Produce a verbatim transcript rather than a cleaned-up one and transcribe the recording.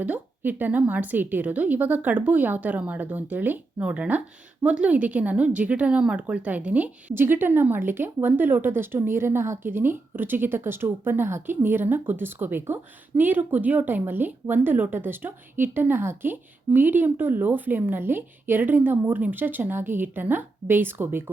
ಹಿಟ್ಟನ್ನು ಮಾಡಿಸಿ ಇಟ್ಟಿರೋದು. ಇವಾಗ ಕಡುಬು ಯಾವ ಥರ ಮಾಡೋದು ಅಂತೇಳಿ ನೋಡೋಣ. ಮೊದಲು ಇದಕ್ಕೆ ನಾನು ಜಿಗಟನ್ನು ಮಾಡ್ಕೊಳ್ತಾ ಇದ್ದೀನಿ. ಜಿಗಟನ್ನು ಮಾಡಲಿಕ್ಕೆ ಒಂದು ಲೋಟದಷ್ಟು ನೀರನ್ನು ಹಾಕಿದ್ದೀನಿ. ರುಚಿಗೆ ತಕ್ಕಷ್ಟು ಉಪ್ಪನ್ನು ಹಾಕಿ ನೀರನ್ನು ಕುದಿಸ್ಕೋಬೇಕು. ನೀರು ಕುದಿಯೋ ಟೈಮಲ್ಲಿ ಒಂದು ಲೋಟದಷ್ಟು ಹಿಟ್ಟನ್ನು ಹಾಕಿ medium to low ಫ್ಲೇಮ್ನಲ್ಲಿ ಎರಡರಿಂದ ಮೂರು ನಿಮಿಷ ಚೆನ್ನಾಗಿ ಹಿಟ್ಟನ್ನು ಬೇಯಿಸ್ಕೋಬೇಕು.